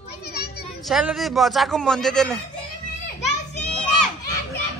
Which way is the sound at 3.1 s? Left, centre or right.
Left.